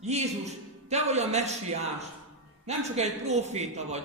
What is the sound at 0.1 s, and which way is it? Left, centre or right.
A man's voice, centre.